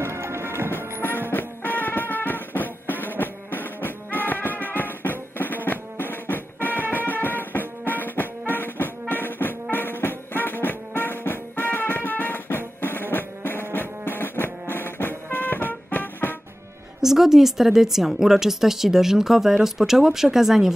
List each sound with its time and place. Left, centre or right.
0.0 s music: right
1.3 s music: left
17.0 s a woman's voice: centre